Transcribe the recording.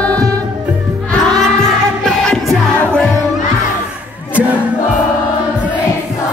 Ade eta jawe.